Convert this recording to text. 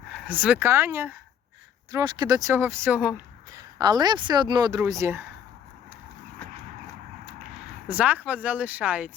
Звикання трошки до цього всього. Але все одно, друзі, захват залишається.